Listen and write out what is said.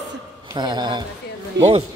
¿Vos?